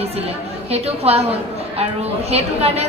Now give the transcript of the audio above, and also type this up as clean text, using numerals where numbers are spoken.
দিছিলে, সেইটো খোৱা হ'ল আৰু সেইটো কাৰণে।